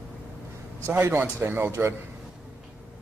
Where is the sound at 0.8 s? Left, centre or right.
Right.